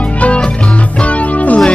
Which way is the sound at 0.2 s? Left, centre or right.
Left.